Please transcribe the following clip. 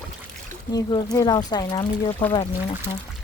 นี่คือที่เราใส่น้ำเยอะๆเพราะแบบนี้นะคะ